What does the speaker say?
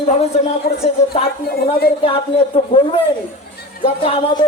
এইভাবে জমা করেছে যে ওনাদেরকে আপনি একটু বলবেন যাতে আমাদের।